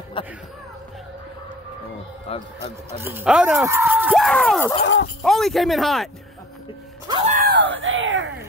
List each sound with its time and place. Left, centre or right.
0.2 s a sound: left
2.2 s speech: left
3.0 s speech: centre
4.8 s speech: left
5.2 s speech: centre
7.3 s a sound: right